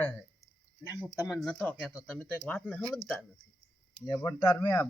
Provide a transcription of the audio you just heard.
એટલે હું તમને નતો કહેતો, તમે તો એક વાતને સમજતા નથી. એટલે પણ તાર મેં.